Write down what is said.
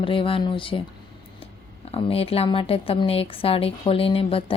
રહેવાનું છે. અમે એટલા માટે તમને એક સાડી ખોલીને બતાવી.